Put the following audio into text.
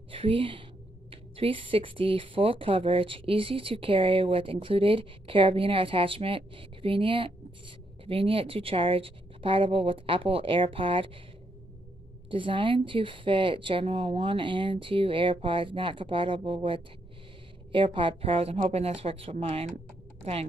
360 full coverage, easy to carry with included carabiner attachment, convenient to charge, compatible with Apple AirPod, designed to fit General 1 and 2 AirPods, not compatible with AirPod Pros. I'm hoping this works with mine. Thing.